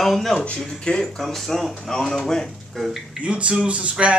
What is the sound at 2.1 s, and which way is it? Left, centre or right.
Speech, centre.